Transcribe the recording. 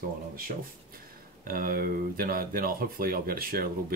Go on another shelf. Then I'll hopefully be able to share a little bit.